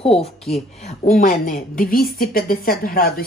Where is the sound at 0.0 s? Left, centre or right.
Left.